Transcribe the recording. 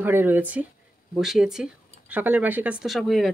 ঘরে রয়েছি, বসিয়েছি। সকালের বাসি কাজ তো সব হয়ে গেছে।